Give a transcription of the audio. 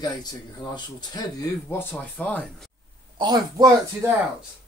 And I shall tell you what I find. I've worked it out.